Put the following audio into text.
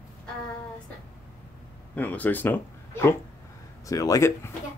Snow. Yeah, it looks like snow. Yeah. Cool. So you like it? Yeah.